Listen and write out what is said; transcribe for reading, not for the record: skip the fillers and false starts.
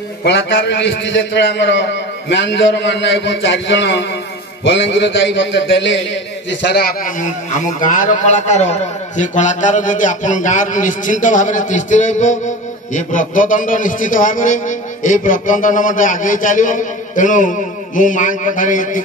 କଳାକାର ଲିଷ୍ଟ ଯେତେବେଳେ ଆମର ମ୍ୟାନେଜର ମାନେ ଏବଂ 4 ଜଣ ବଲାଙ୍ଗୀର ଯାଇ ମୋତେ ଦେଲେ ଯେ ସାର୍, ଆମ ଗାଁର କଳାକାର, ସେ କଳାକାର ଯଦି ଆପଣ ଗାଁରୁ ନିଶ୍ଚିନ୍ତ ଭାବରେ ତିଷ୍ଠି ରହିବ, ଏ ବ୍ରତଦଣ୍ଡ ନିଶ୍ଚିତ ଭାବରେ ଏଇ ବ୍ରତଦଣ୍ଡ ମଧ୍ୟ ଆଗେଇ ଚାଲିବ। ତେଣୁ ମୁଁ ମାଙ୍କ ଠାରେ।